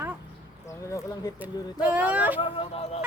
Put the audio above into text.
เรากำลังเฮ็ดกันอยู่ เออ